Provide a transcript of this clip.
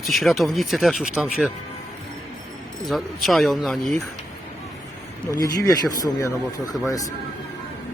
Jacyś ratownicy też już tam się czają na nich. No nie dziwię się w sumie, no bo to chyba jest.